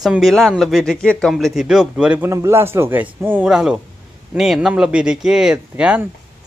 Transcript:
9 lebih dikit komplit hidup, 2016 loh guys, murah loh. Nih 6 lebih dikit kan.